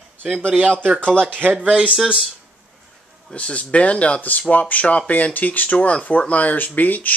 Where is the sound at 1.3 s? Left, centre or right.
Right.